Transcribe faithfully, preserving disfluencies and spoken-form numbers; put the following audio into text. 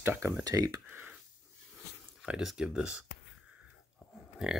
Stuck on the tape. If I just give this, here.